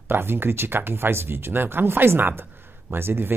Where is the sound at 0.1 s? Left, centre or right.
Right.